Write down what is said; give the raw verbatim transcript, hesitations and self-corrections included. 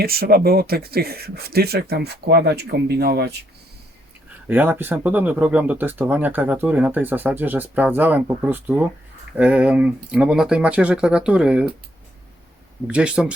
Nie trzeba było tych, tych wtyczek tam wkładać, kombinować. Ja napisałem podobny program do testowania klawiatury na tej zasadzie, że sprawdzałem po prostu, no bo na tej macierzy klawiatury gdzieś są.